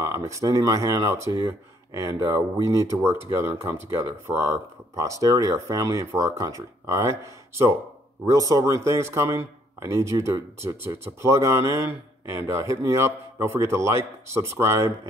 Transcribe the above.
I'm extending my hand out to you, and we need to work together and come together for our posterity, our family, and for our country. All right? So, real sobering things coming. I need you to plug on in and hit me up. Don't forget to like, subscribe,